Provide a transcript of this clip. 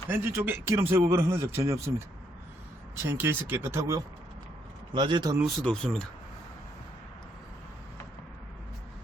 엔진 쪽에 기름 새고 그런 흔적 전혀 없습니다. 체인 케이스 깨끗하고요. 라지에이터 누수도 없습니다.